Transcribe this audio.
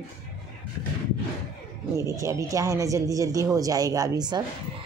ये देखिए, अभी क्या है ना, जल्दी जल्दी हो जाएगा अभी सब।